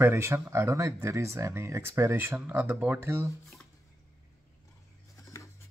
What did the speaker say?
Expiration. I don't know if there is any expiration on the bottle.